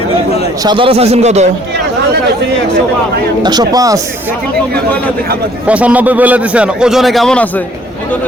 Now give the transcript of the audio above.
সাদারা চাইছেন কত? 105, 95 বলে দিছেন। ওজনে কেমন আছে?